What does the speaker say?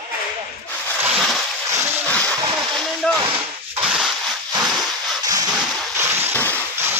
12.